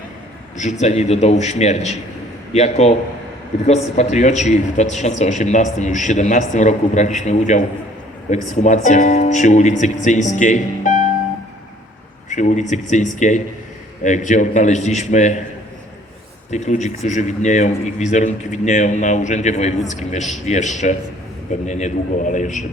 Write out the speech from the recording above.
Wrzuceni do dołów śmierci. Jako bydgoscy patrioci w 2018, już 2017 roku braliśmy udział w ekshumacjach przy ulicy Kcyńskiej, gdzie odnaleźliśmy tych ludzi, którzy widnieją, ich wizerunki widnieją na Urzędzie Wojewódzkim jeszcze, pewnie niedługo, ale jeszcze.